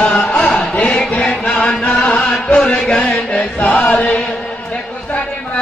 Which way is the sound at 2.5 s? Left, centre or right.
Left.